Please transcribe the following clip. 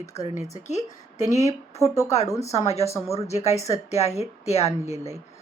करण्याचं की त्यांनी फोटो काढून समाजासमोर जे काही सत्य आहे ते आणलेलं आहे.